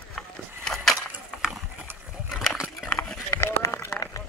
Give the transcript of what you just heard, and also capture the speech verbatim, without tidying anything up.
Okay, go around to that.